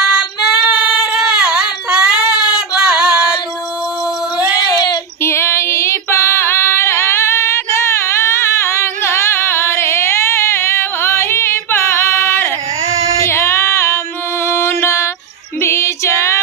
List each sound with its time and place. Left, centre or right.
0.0 s female singing: centre
5.2 s female singing: left
13.2 s child singing: left
14.5 s music: left